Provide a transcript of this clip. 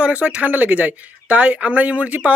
অনেক সময় ঠান্ডা লেগে যায়, তাই আমরা ইমিউনিটি পাওয়ার।